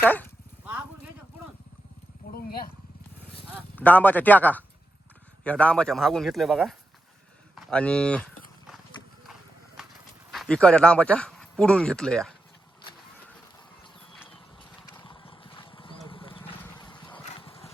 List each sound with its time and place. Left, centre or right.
0.0 s speech: centre
2.3 s a sound: left
3.8 s speech: centre
9.8 s horse: centre
10.3 s speech: centre
15.0 s vehicle: centre